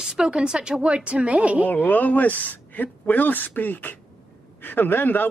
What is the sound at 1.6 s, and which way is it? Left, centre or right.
Speech, left.